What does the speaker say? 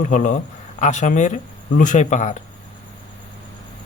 হল আসামের লুসাই পাহাড়।